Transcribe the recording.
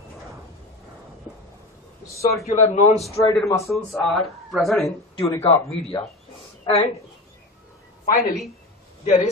Circular non-striated muscles are present in tunica media. And finally, there is